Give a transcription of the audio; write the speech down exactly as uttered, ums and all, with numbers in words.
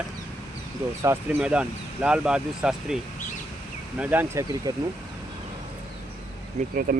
જો શાસ્ત્રી મેદાન, લાલ બહાદુર શાસ્ત્રી મેદાન છે ક્રિકેટનું. મિત્રો, તમે.